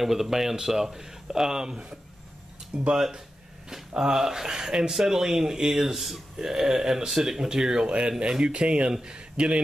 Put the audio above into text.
With a bandsaw. Acetylene is an acidic material, and you can get in.